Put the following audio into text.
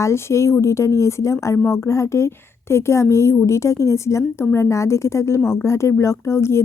সেই হুডিটা নিয়েছিলাম। আর মগরাহাটের থেকে আমি এই হুডিটা কিনেছিলাম। তোমরা না দেখে থাকলে মগরাহাটের ব্লগটাও গিয়ে।